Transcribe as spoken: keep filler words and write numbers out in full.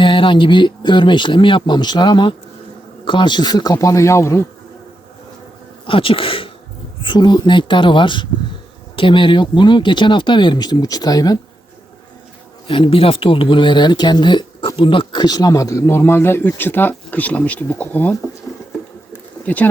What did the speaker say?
Herhangi bir örme işlemi yapmamışlar ama karşısı kapalı yavru. Açık sulu nektarı var. Kemeri yok. Bunu geçen hafta vermiştim bu çıtayı ben. Yani bir hafta oldu bunu vereli. Kendi bunda kışlamadı. Normalde üç çıta kışlamıştı bu kovan. Geçen